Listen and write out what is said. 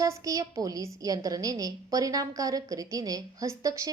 प्रशासकीय पोलीस यंत्रणेने परिणामकारक रीतीने हस्तक्षेप.